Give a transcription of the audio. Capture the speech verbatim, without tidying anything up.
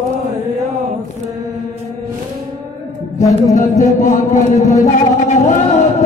जन्नत मा करबला।